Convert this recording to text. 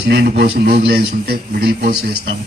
నీళ్లు poles, loose lines ఉంటే middle poles వేస్తాము.